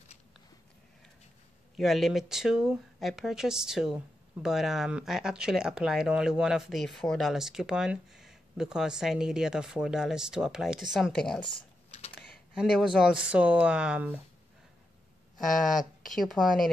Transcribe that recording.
Your limit 2. I purchased 2, but I actually applied only one of the $4 coupon because I need the other $4 to apply to something else. And there was also a coupon in